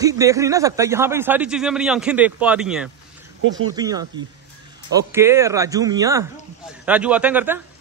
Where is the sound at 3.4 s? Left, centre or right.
Right.